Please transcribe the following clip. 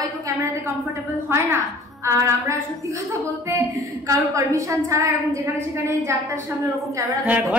তো ক্যামেরাতে কমফোর্টেবল হয় না, আর আমরা সত্যি কথা বলতে কারোর পারমিশন ছাড়া এরকম যেখানে সেখানে যার তার সামনে এরকম ক্যামেরা।